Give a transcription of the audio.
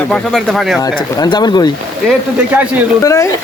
পাশে বাড়িতে পানি আছে। আচ্ছা, যাবেন কই? একটু দেখে আসি। নাই।